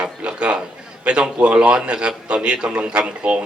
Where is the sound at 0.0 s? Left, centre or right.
Right.